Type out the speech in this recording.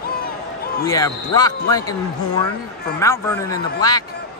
We have Brock Blankenhorn from Mount Vernon in the black.